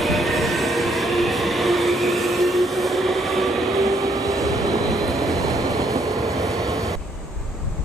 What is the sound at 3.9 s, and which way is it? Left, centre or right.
Train, right.